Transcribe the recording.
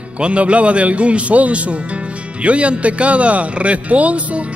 Cuando hablaba de algún sonso, y hoy ante cada responso.